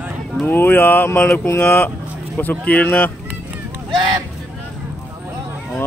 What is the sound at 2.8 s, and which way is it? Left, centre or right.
Mantra, left.